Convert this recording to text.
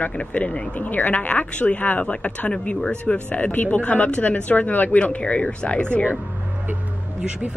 Not gonna fit in anything here. And I actually have like a ton of viewers who have said people come up to them in stores and they're like, we don't carry your size here. Well, you should be